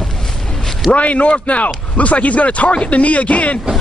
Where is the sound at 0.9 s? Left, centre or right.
Left.